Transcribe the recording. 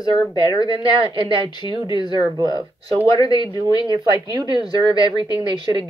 Deserve better than that, and that you deserve love. So what are they doing? It's like you deserve everything they should have